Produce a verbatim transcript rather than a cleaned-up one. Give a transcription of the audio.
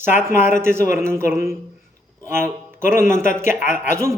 सात महारथीचं वर्णन करून करून म्हणतात की अजून.